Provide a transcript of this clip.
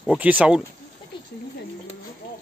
Ok, ça roule.